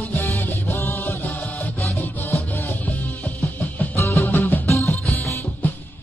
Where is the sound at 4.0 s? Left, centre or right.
Left.